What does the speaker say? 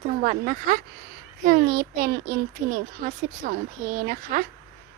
จังหวัดนะคะ เครื่องนี้เป็น Infinix Hot 12 Play นะคะ